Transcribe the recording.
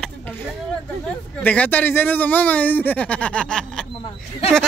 Deja de estar diciendo eso, mamá. Mamá.